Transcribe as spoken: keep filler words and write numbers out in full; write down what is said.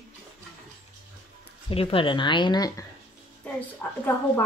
Did you put an eye in it? There's uh, the whole box.